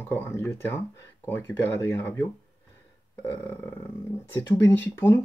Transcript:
Encore un milieu de terrain, qu'on récupère Adrien Rabiot. C'est tout bénéfique pour nous.